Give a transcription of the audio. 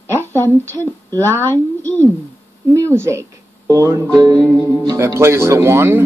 FM 10 Line in music. That plays the 1.